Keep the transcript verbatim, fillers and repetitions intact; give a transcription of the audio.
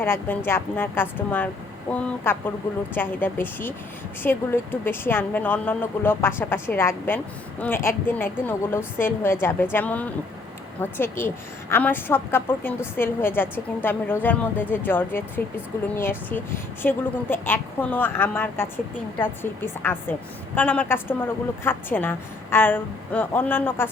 রাখবেন যে আপনার কাস্টমার কোন কাপড়গুলোর চাহিদা বেশি, সেগুলো একটু বেশি আনবেন, অন্যান্যগুলো পাশাপাশি রাখবেন। একদিন একদিন ওগুলোও সেল হয়ে যাবে। যেমন হচ্ছে কি, আমার সব কাপড় কিন্তু সেল হয়ে যাচ্ছে, কিন্তু আমি রোজার মধ্যে যে জর্জের থ্রি পিসগুলো নিয়ে আসছি সেগুলো কিন্তু এখনও আমার কাছে তিনটা থ্রি পিস আছে, কারণ আমার কাস্টমার ওগুলো খাচ্ছে না। আর অন্যান্য।